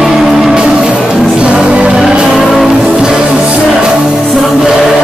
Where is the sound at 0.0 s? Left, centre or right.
Centre.